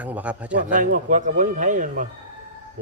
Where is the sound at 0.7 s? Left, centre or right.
Right.